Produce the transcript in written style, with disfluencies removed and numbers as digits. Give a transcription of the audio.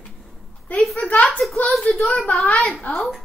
They forgot to close the door behind. Oh.